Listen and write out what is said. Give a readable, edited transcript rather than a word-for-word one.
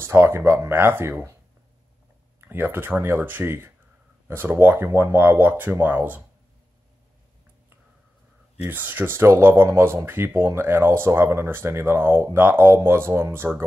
Talking about in Matthew, you have to turn the other cheek. Instead of walking 1 mile, walk 2 miles. You should still love on the Muslim people and also have an understanding that not all Muslims are